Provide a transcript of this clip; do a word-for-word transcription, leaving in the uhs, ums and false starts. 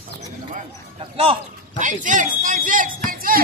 Tatlo. Nine six, nine six, nine six.